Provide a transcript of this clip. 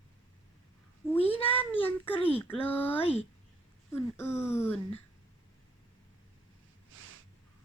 อุ้ยหน้าเนียนกริกเลย อื่นๆ